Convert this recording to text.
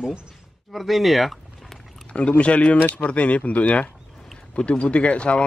Seperti ini ya. Untuk miseliumnya seperti ini bentuknya. Putih-putih kayak sawang.